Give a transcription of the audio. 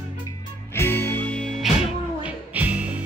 I don't want to wait.